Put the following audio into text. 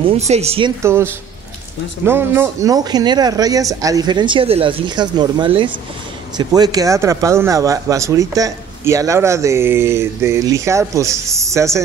Un 600. No genera rayas, a diferencia de las lijas normales. Se puede quedar atrapada una basurita y a la hora de lijar, pues se hace.